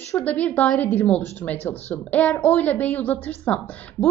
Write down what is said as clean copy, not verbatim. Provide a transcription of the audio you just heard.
Şurada bir daire dilimi oluşturmaya çalışalım. Eğer O ile B'yi uzatırsam